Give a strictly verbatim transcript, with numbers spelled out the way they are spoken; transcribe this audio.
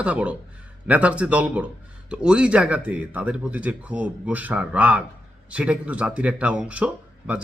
নেতা বড়, নেতার চেয়ে দল বড়। তো ওই জায়গাতে তাদের প্রতি যে ক্ষোভ, গোসা, রাগ, সেটা কিন্তু জাতির একটা অংশ বা।